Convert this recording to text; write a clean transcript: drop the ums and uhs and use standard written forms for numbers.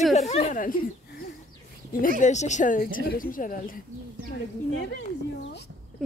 Karışım herhalde. İnekle eşek çiftleşmiş herhalde. İneğe benziyor.